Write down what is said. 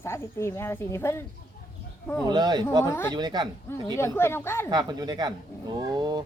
30 ปีแม่สินี่เพิ่น หูเลยเพราะเพิ่นก็อยู่ในกัน เลี้ยงควายนำกัน ครับเพิ่นอยู่ในกัน โอ้